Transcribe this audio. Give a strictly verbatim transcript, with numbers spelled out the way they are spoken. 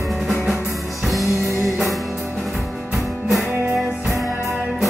내 삶.